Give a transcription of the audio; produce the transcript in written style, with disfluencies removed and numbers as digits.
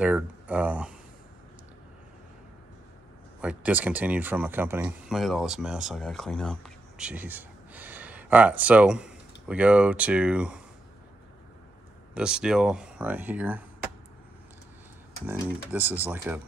They're like discontinued from a company. Look at all this mess I gotta clean up. Jeez. All right, so we go to this deal right here. And then this is like a